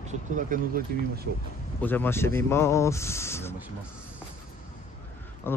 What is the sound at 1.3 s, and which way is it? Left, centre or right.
Speech, right.